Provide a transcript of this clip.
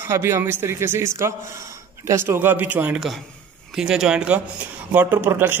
अभी हम इस तरीके से इसका टेस्ट होगा अभी जॉइंट का, ठीक है, जॉइंट का वाटर प्रोटेक्शन।